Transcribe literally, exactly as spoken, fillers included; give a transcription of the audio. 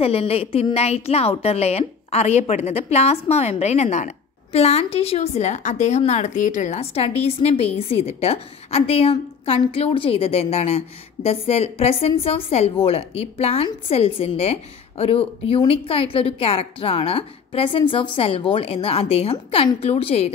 സെല്ലിൻ്റെ തിന്നായിട്ടുള്ള outer layer അറിയപ്പെടുന്നത് plasma membrane എന്നാണ്. പ്ലാന്റ് ടിഷ്യൂസിൽ അദ്ദേഹം നടത്തിയിട്ടുള്ള സ്റ്റഡീസിനെ ബേസ് ചെയ്തിട്ട് അദ്ദേഹം കൺക്ലൂഡ് ചെയ്തത് എന്താണ്? The cell presence of cell wall. ഈ പ്ലാന്റ് സെൽസിൻ്റെ ഒരു യൂണിക്കായിട്ടുള്ളൊരു ക്യാരക്ടറാണ് presence of cell wall എന്ന് അദ്ദേഹം കൺക്ലൂഡ് ചെയ്യുക.